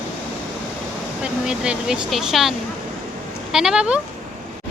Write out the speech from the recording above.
Panvel railway station है ना बाबू?